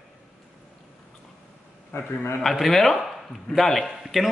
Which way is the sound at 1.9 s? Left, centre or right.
Left.